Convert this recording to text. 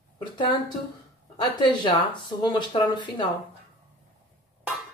Portanto, até já, só vou mostrar no final.